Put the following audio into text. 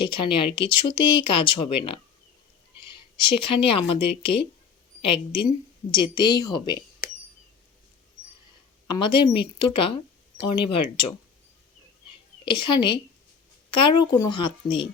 সেখানে আর কিছুতেই কাজ হবে না। সেখানে আমাদেরকে একদিন যেতেই হবে। আমাদের মৃত্যুটা অনিবার্য। এখানে কারো কোনো হাত নেই।